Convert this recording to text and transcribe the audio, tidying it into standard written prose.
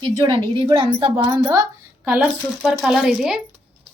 ఇది చూడండి, ఇది కూడా ఎంత బాగుందో colour, super colour ఇది.